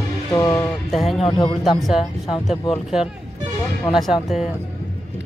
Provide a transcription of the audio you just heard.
ᱛᱚ ᱛᱮᱦᱮᱧ ᱦᱚᱸ ᱰᱷᱟᱹᱵᱩᱞ ᱛᱟᱢᱥᱟ ᱥᱟᱶᱛᱮ ᱵᱚᱞ ᱠᱷᱮᱞ, ᱚᱱᱟ ᱥᱟᱶᱛᱮ।